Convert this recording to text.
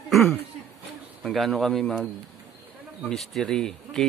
Magkano kami mag mystery.